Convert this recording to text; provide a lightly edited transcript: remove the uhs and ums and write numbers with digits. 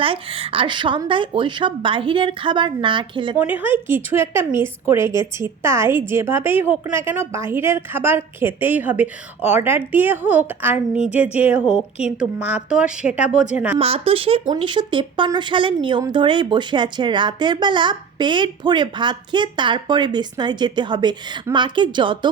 আর সন্ধ্যায় ওইসব বাহিরের খাবার না খেলে মনে হয় কিছু একটা মিস করে গেছি। তাই যেভাবেই হোক না কেন বাহিরের খাবার খেতেই হবে, অর্ডার দিয়ে হোক আর নিজে যেয়ে হোক। কিন্তু মা তো আর সেটা বোঝে না। মা তো সেই 1953 সালের নিয়ম ধরেই বসে আছে, রাতের বেলা পেট ভরে ভাত খেয়ে তারপরে বিছনায় যেতে হবে। মাকে যত